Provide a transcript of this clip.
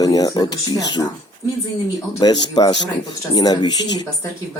Od PiSu. Bez pasków nienawiści. Pasterki w